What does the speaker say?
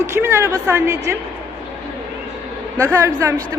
Bu kimin arabası anneciğim? Ne kadar güzelmiş, değil